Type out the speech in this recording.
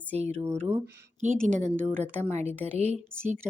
ಇರುವವರು ಈ ದಿನದಂದು ವ್ರತ ಮಾಡಿದರೆ ಶೀಘ್ರ.